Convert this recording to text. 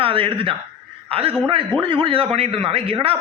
அதை எடுத்துட்டான். அதுக்கு முன்னாடி குனிஞ்சு குனிஞ்சு ஏதாவது பண்ணிட்டு இருந்தான். என்னடா.